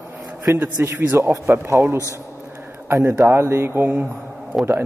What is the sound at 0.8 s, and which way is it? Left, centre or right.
A man's voice, right.